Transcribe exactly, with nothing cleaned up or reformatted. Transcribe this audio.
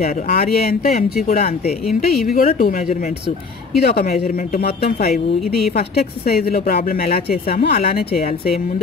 RA ఎంత, MG కూడా అంతే. అంటే ఇవి కూడా టూ మెజర్మెంట్స్, ఇది ఒక మెజర్మెంట్, మొత్తం ఫైవ్. ఇది ఫస్ట్ ఎక్సర్సైజ్లో ప్రాబ్లం ఎలా చేసామో అలానే చేయాలి సేమ్. ముందు.